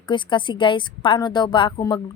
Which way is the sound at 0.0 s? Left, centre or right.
Centre.